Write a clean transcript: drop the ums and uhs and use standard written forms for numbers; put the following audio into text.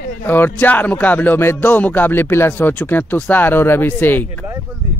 और 4 मुकाबलों में 2 मुकाबले प्लस हो चुके हैं तुषार और अभिषेक।